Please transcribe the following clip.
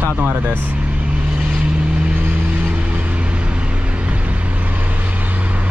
Uma hora dessa.